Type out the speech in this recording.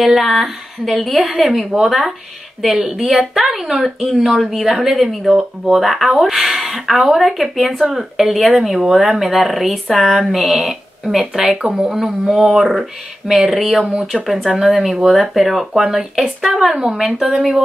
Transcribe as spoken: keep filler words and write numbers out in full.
De la, del día de mi boda, del día tan inolvidable de mi boda. Ahora, ahora que pienso el día de mi boda, me da risa, me, me trae como un humor, me río mucho pensando de mi boda, pero cuando estaba al momento de mi boda,